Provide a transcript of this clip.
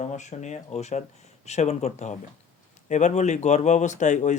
পরামর্শ নিয়ে ঔষধ সেবন করতে হবে। এবার বলি গর্ভাবস্থায় ওই